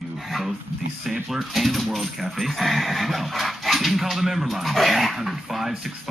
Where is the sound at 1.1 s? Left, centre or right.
Centre.